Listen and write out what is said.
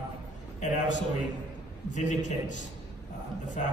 It absolutely vindicates the fact.